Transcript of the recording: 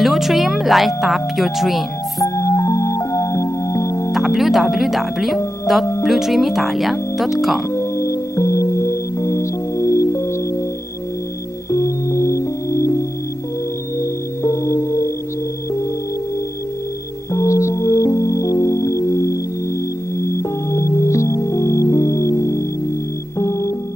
Blue Dream Light Up Your Dreams. www.bluedreamitalia.com.